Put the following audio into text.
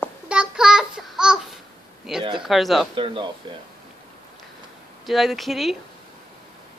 The car's off. Yes, the car's off. Turned off, yeah. Do you like the kitty?